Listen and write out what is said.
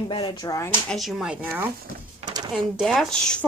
Bad at drawing, as you might know. And that's